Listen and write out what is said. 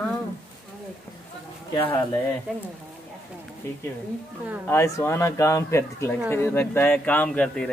क्या हाल है? ठीक है। आज सुहाना काम करती लगता है, काम करती।